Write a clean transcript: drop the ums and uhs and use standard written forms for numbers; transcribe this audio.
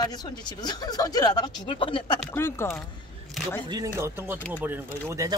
손질 집에서 손질하다가 죽을 뻔했다. 그러니까. 이거 버리는 게 어떤 거 버리는 거야? 이거 내장.